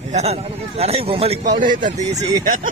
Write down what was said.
Ayan. Aray, bumalik pa ulit. Ang si Ian.